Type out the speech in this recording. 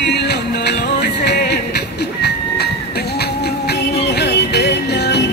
Ilondoloze. Uhambe nami.